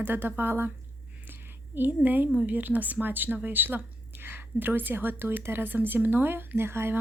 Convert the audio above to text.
Додавала. І неймовірно смачно вийшло. Друзі, готуйте разом зі мною, нехай вам.